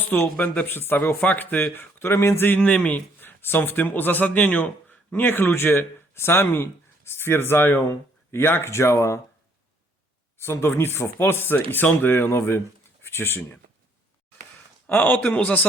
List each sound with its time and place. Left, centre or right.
0.0 s speech: left
2.6 s speech: left
10.3 s speech: left
14.9 s a man's voice: left